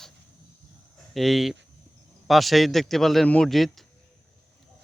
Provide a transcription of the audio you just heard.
এই পাশেই দেখতে পারলেন মসজিদ।